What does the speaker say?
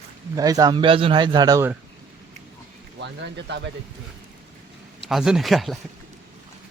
गाईस, आंबे अजून आहेत झाडावर. वानरांच्या ताब्यात आहेत ते. अजून एक आला.